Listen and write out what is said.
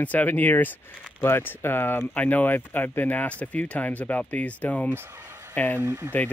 In 7 years, but I know I've been asked a few times about these domes, and they